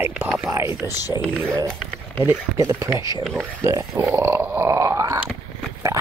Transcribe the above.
Like Popeye the Sailor. Get it? Get the pressure up there.